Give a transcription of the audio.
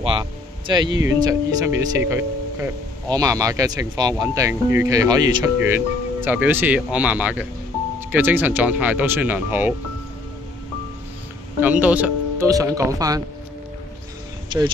話，即係醫院就醫生表示我嫲嫲嘅情況穩定，預期可以出院，就表示我嫲嫲嘅精神狀態都算良好。咁都想講返最。